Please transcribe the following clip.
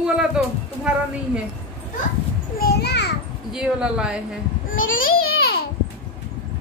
वाला तो तुम्हारा नहीं है, तो मेरा। ये वाला लाए हैं। मेरे लिए।